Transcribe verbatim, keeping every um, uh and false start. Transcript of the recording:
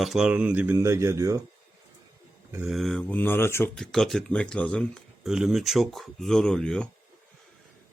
Ayaklarının dibinde geliyor. Ee, bunlara çok dikkat etmek lazım. Ölümü çok zor oluyor.